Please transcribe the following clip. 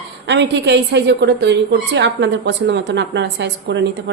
আমি ঠিক এই সাইজে করে তৈরি করছি, আপনাদের পছন্দ মতন আপনারা সাইজ করে নিতে পারেন।